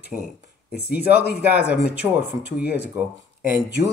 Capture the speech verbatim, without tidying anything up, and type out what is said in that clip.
Team. It's these all these guys are matured from two years ago, and Julius.